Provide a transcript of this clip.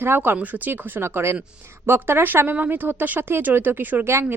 ঘেরাও কর্মসূচি ঘোষণা করেন। বক্তারা শামীম আহমেদ হত্যার সাথে জড়িত কিশোর গ্যাং।